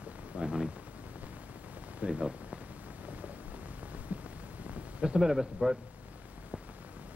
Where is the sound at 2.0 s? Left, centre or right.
Right.